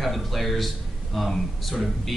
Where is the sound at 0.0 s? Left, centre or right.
Centre.